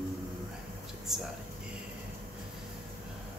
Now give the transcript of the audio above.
Check this out. Yeah.